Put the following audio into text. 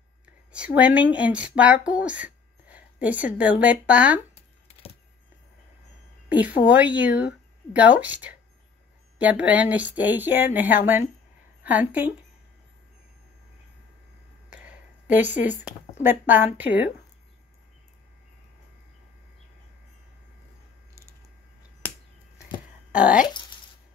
Swimming in Sparkles. This is the lip balm. Before You Ghost, Deborah Anastasia and Helen Hunting. This is lip balm 2. All right.